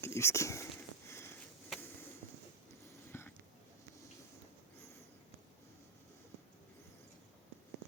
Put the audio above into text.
Київський.